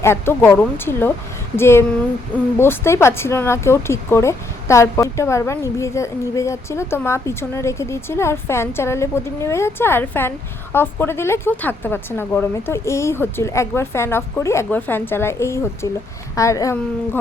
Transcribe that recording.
এত গরম ছিল যে বসতেই পারছিল না কেউ ঠিক করে। তারপরটা বারবার নিভে যাচ্ছিলো, তো মা পিছনে রেখে দিয়েছিলো। আর ফ্যান চালালে প্রদীপ নিভে যাচ্ছে, আর ফ্যান অফ করে দিলে কেউ থাকতে পারছে না গরমে। তো এই হচ্ছিলো, একবার ফ্যান অফ করি, একবার ফ্যান চালাই, এই হচ্ছিলো। আর।